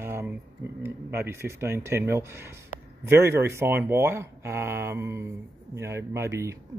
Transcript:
Maybe 15, 10 mil. Very, very fine wire, you know, maybe